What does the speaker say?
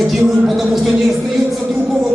Потому что не остается другого.